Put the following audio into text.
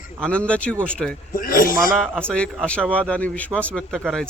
आनंदाची गोष्ट आहे आणि मला असा एक आशावाद आणि विश्वास व्यक्त करायचा.